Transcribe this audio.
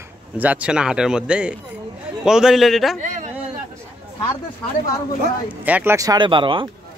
যাচ্ছে না হাটের মধ্যে। কত দাম নিলেন এটা? 1,12,500। হ্যাঁ?